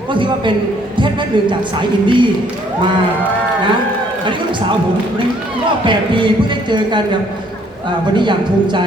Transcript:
ก็ถือว่าเป็นเพชรเม็ดหนึ่งจากสายอินดี้มานะอันนี้ก็ลูกสาวผมในรอบ8 ปีเพิ่งได้เจอกันแบบ วันนี้อย่างภูมิใจ